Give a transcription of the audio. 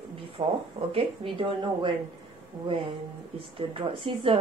Before, okay, we don't know when is the drought season.